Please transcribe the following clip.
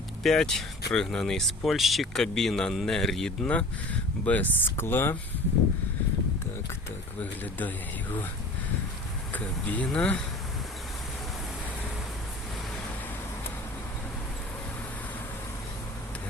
5, пригнаний з Польщі, кабіна не рідна, без скла. Так виглядає його кабіна.